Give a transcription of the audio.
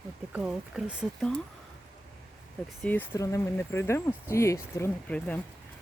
Ось така от красота. Так, з цієї сторони ми не пройдемо, з цієї сторони пройдемо.